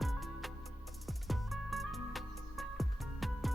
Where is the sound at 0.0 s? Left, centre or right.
Centre.